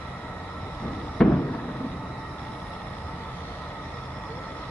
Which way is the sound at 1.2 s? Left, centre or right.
Centre.